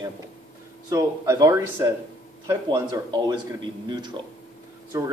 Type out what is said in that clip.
Example. So I've already said type 1s are always going to be neutral. So we're